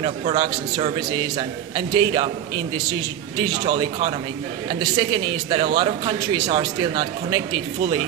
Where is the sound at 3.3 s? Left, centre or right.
Centre.